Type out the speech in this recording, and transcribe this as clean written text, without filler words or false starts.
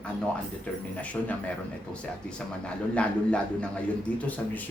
Ano ang determinasyon na meron itong si Ahtisa Manalo, lalo-lalo na ngayon dito sa Miss